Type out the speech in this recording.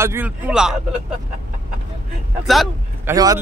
वाजवील तुला. चल, कशा वाजले?